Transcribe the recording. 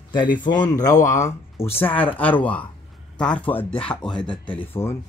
تليفون روعة وسعر أروع. تعرفوا قد إيه حقه هيدا التليفون؟